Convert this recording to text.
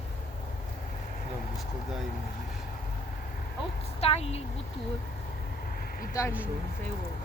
Добре, складаємо їх. А от стань вот тут. І дай мені цей.